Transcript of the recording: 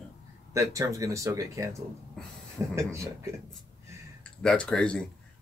That term's gonna still get canceled. That's crazy.